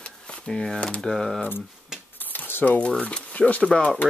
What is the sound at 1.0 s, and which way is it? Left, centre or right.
Speech, centre.